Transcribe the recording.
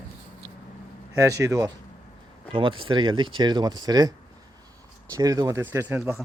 Her şey doğal. Domateslere geldik. Çeri domatesleri. Çeri domates derseniz bakın.